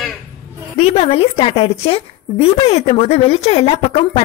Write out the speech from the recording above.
Deepavali start ஆயிடுச்சு. தீபம் ஏற்றும் போது வெளிச்சம் எல்லா பக்கமும்.